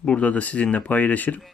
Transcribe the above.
Burada da sizinle paylaşırım.